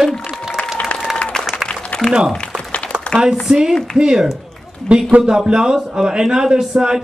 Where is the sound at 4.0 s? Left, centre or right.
Centre.